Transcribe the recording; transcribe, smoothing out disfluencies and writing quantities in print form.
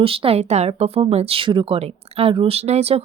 রোশনাই তার পারফরমেন্স শুরু করে। আর রোশনাই যখন